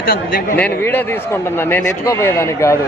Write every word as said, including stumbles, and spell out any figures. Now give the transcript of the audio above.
నేను వీడియో తీసుకుంటున్నా, నేను ఎత్తుకోపోయేదానికి కాదు.